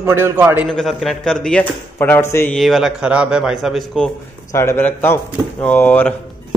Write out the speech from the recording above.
Module को Arduino के साथ कनेक्ट कर दिया। फटाफट से ये वाला खराब है भाई साहब, इसको साइड पे रखता हूँ और।